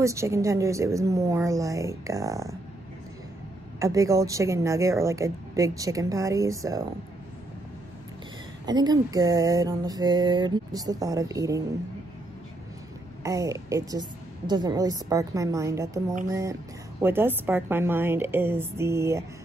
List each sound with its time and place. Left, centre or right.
0.0 s a woman's voice: centre
3.8 s a woman's voice: centre
8.6 s a woman's voice: centre
13.2 s a woman's voice: centre